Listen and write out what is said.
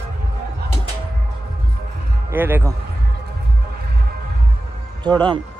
ये देखो थोड़ा।